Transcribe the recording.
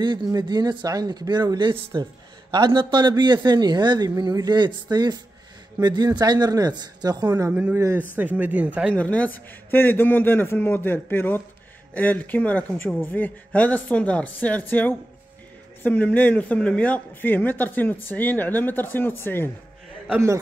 مدينة عين الكبيرة ولاية سطيف. عندنا الطلبية ثاني هذه من ولاية سطيف مدينة عين رنات، تاخونا من ولاية سطيف مدينة عين رنات. ثاني demandينا في ال modèle pilote L كيما راكم تشوفوا فيه. هذا standard السعر تاعو 8 ملايين و800، فيه متر 92 على متر 92. اما.